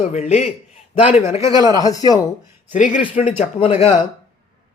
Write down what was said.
వెళ్ళి దాని వెనకగల రహస్యం శ్రీకృష్ణుని చెప్పమనగా.